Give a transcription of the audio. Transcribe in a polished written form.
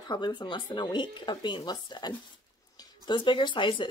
Probably within less than a week of being listed. Those bigger sizes.